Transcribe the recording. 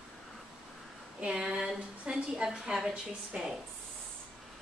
And plenty of cabinetry space.